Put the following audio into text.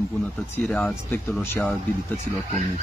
Îmbunătățirea aspectelor și a abilităților cognitive.